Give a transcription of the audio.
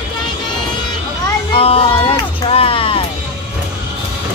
Oh, that's trash.